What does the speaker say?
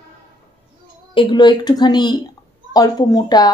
এগুলো একটুখানি অল্প মোটা।